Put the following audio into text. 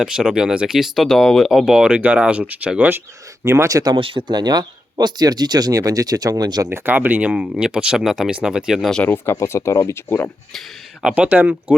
Przerobione z jakiejś stodoły, obory, garażu czy czegoś. Nie macie tam oświetlenia, bo stwierdzicie, że nie będziecie ciągnąć żadnych kabli, niepotrzebna tam jest nawet jedna żarówka, po co to robić kurom. A potem kury